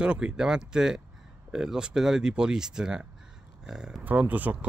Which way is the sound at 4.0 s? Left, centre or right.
Right.